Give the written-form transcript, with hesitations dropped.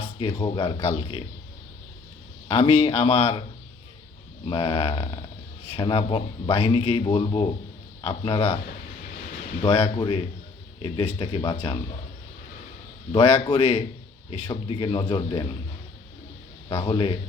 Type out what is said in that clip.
আজকে হোক আর কালকে। আমি আমার সেনা বাহিনীকেই বলবো, আপনারা দয়া করে এই দেশটাকে বাঁচান, দয়া করে এসব দিকে নজর দেন, তাহলে।